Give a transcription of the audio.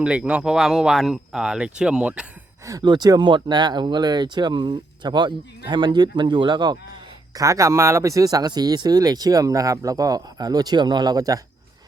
เหล็กเนาะเพราะว่าเมื่อวานเหล็กเชื่อมหมด ลวดเชื่อมหมดนะฮะผมก็เลยเชื่อมเฉพาะให้มันยึดมันอยู่แล้วก็ ขากลับมาเราไปซื้อสังกะสีซื้อเหล็กเชื่อมนะครับ แล้วก็ลวดเชื่อมเนาะเราก็จะ